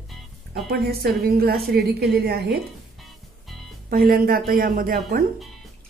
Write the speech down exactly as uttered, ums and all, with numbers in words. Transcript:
आपण हे serving glass ready केलेले आहेत. पहिल्यांदा आता यामध्ये आपण.